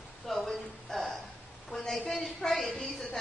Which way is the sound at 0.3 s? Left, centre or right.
Centre.